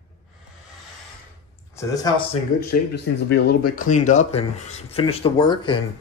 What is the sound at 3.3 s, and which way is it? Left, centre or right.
Speech, left.